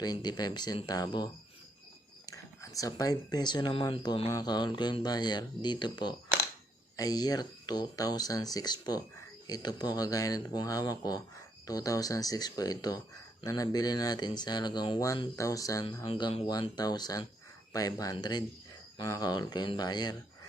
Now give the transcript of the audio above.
25 centavo. At sa 5 peso naman po mga ka-all coin buyer, dito po ay year 2006 po. Ito po kagaya nito pong hawak ko, 2006 po ito na nabili natin sa halagang 1,000 hanggang 1,500 mga ka-all coin buyer.